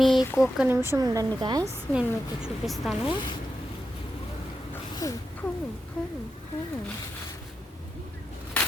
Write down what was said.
మీకు ఒక్క నిమిషం ఉండండి గాయస్, నేను మీకు చూపిస్తాను.